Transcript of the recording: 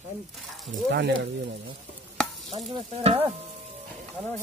तानेर उयो।